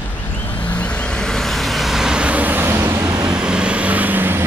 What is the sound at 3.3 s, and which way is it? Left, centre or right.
Vehicle, centre.